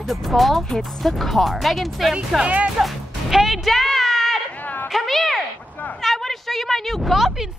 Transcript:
The ball hits the car. Megan, Sam, go. And go. Hey, Dad! Yeah. Come here. What's up? I want to show you my new golfing